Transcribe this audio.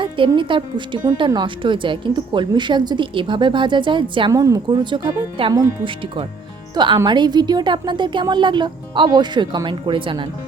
তেমনি তার পুষ্টিগুণটা নষ্ট হয়ে যায়। কিন্তু কলমি শাক যদি এভাবে ভাজা যায়, যেমন মুখরোচক হবে তেমন পুষ্টিকর। তো আমার এই ভিডিওটা আপনাদের কেমন লাগলো অবশ্যই কমেন্ট করে জানান।